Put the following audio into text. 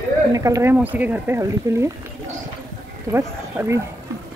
निकल रहे हैं मौसी के घर पे हल्दी के लिए। तो बस अभी।